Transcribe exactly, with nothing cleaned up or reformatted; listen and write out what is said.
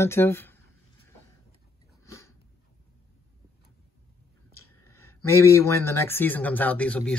Maybe when the next season comes out, these will be